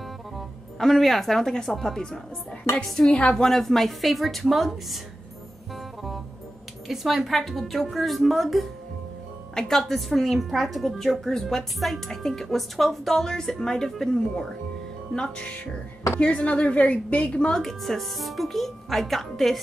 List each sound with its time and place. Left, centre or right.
0.7 s a woman's voice: centre
6.9 s a woman's voice: centre
15.1 s a woman's voice: centre
17.6 s a woman's voice: centre